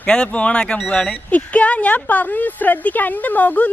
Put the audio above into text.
ഇപ്പൊ ഓണാക്കാൻ പോവാണ്. ഇക്ക, ഞാൻ പറഞ്ഞ് ശ്രദ്ധിക്ക, എന്റെ മുഖം.